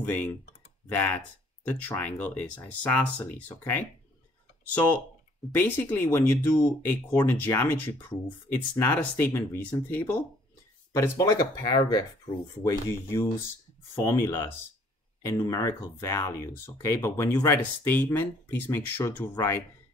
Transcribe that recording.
That the triangle is isosceles, okay? So basically when you do a coordinate geometry proof, it's not a statement reason table, but it's more like a paragraph proof where you use formulas and numerical values, okay? But when you write a statement, please make sure to write